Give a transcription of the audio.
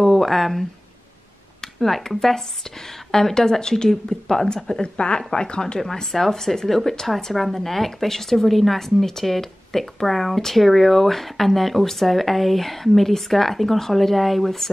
Like vest. It does actually do with buttons up at the back, but I can't do it myself, so it's a little bit tight around the neck, but it's just a really nice knitted thick brown material. And then also a midi skirt, I think on holiday with